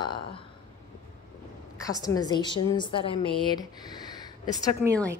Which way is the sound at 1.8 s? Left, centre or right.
Centre.